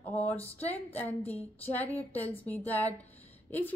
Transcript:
or strength, and the Chariot tells me that if